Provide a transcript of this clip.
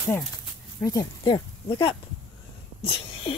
There. Right there. There. Look up.